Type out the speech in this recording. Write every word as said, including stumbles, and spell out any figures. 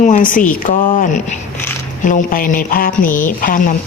นวนสี่ก้อน ลงไปในภาพนี้ภาพน้ำ